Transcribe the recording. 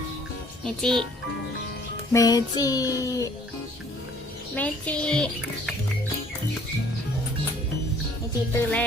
เมจิ เมจิ เมจิ เมจิตื่นแล้